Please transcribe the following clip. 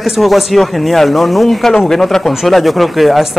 Este juego ha sido genial, ¿no? Nunca lo jugué en otra consola, yo creo que ha estado